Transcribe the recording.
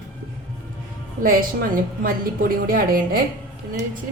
ലേശം മല്ലിപ്പൊടിയും കൂടി ആഡ് ചെയ്യണ്ടേ. പിന്നെ ഇച്ചിരി.